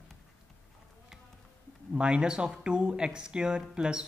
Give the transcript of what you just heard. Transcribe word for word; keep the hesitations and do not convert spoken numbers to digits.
Minus of two x square plus.